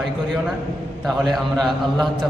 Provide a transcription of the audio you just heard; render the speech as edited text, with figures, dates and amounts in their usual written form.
করিও না। তাহলে আমরা আল্লাহ।